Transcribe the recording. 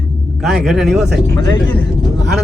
કાંઈ ઘટે નહીં હો સાહેબ. મજા આવી ગઈ ને? આનંદ.